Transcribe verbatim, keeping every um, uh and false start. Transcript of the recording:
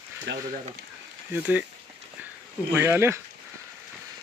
यो चाहिँ भइहाल्यो।